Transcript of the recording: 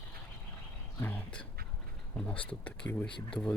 От. У нас тут такий вихід до води.